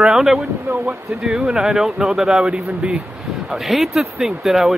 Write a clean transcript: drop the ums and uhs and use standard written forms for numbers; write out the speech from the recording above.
Around, I wouldn't know what to do, and I don't know that I would even be, I would hate to think that I would.